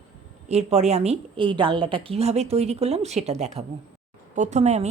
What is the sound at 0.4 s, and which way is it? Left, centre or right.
A woman's voice, right.